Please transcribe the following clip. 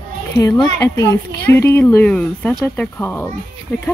Okay, look at these cutie loos. That's what they're called. They kind